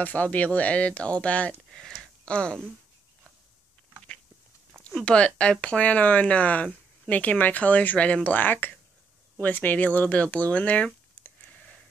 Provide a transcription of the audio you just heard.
If I'll be able to edit all that. But I plan on making my colors red and black with maybe a little bit of blue in there.